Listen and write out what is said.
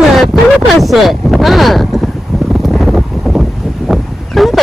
དཀའ་ལས་ཁག་སེ། དཀའ་ལས་ཁག་